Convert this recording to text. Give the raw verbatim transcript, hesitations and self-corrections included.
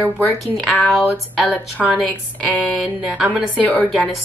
Working out, electronics, and I'm gonna say organic.